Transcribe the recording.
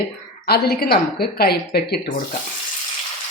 അതിലേക്ക് നമുക്ക് കയ്പ്പയ്ക്ക ഇട്ട് കൊടുക്കാം.